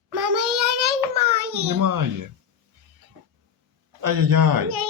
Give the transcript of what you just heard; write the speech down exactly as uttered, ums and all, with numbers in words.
Мама, я не маю. Немає. Ай-яй-яй.